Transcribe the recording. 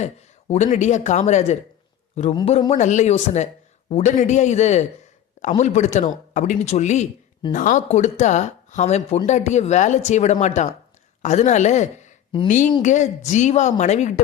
உடனடியாக காமராஜர் ரொம்ப ரொம்ப நல்ல யோசனை, உடனடியாக இதை அமுல்படுத்தணும் அப்படின்னு சொல்லி, நான் கொடுத்தா அவன் பொண்டாட்டியை வேலை செய்ய விட மாட்டான், அதனால நீங்கள் ஜீவா மனைவி கிட்ட.